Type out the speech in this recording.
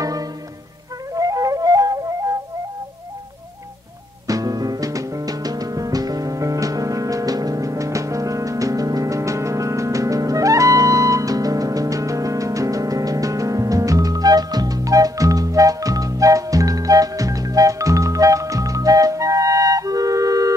(no speech)